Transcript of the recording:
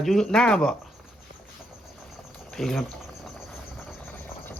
อยู่หน้าบ่ พี่ครับ